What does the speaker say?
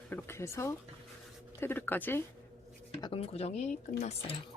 이렇게 해서 테두리까지 박음 고정이 끝났어요.